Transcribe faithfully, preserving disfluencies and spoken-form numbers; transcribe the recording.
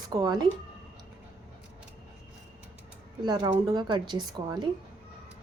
చేసుకోవాలి. ఇలా రౌండ్గా కట్ చేసుకోవాలి.